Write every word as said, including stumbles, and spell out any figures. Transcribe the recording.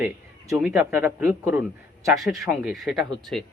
জমিতে আপনারা প্রয়োগ করুন চাষের সঙ্গে, সেটা হচ্ছে।